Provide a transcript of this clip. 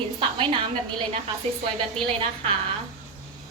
เห็นสระว่ายน้ำแบบนี้เลยนะคะสวยๆแบบนี้เลยนะคะ